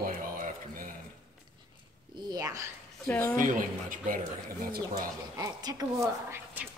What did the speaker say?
Play all afternoon. Yeah. She's feeling much better, and that's a problem. Tug of war.